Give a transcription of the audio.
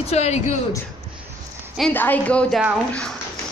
It's very good. And I go down.